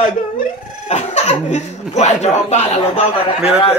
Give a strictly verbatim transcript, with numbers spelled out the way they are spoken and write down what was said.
Bueno, bala los dos para Mira,